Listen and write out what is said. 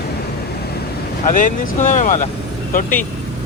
అదేం తీసుకుందామే మళ్ళా తొట్టి.